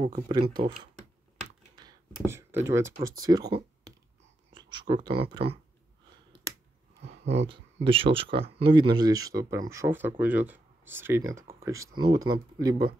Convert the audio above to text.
Сколько принтов. Все это одевается просто сверху. Слушай, как-то она прям вот до щелчка. Ну, видно же здесь, что прям шов такой идет. Среднее такое качество. Ну, вот она либо.